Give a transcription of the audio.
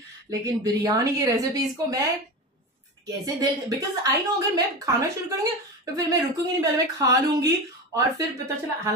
लेकिन बिरयानी की रेसिपीज को मैं कैसे दिल, because I know अगर मैं खाना शुरू करूंगी तो फिर मैं रुकूंगी नहीं, पहले मैं खा लूंगी और फिर पता चला।